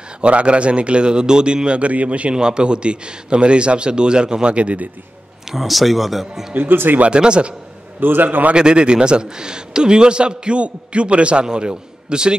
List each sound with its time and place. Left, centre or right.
0.2 s a man's voice: right
1.9 s speech: right
2.3 s a man's voice: right
5.5 s speech: centre
6.5 s a man's voice: right
7.1 s a man's voice: right
8.0 s a man's voice: right
8.5 s a man's voice: right
11.4 s a man's voice: right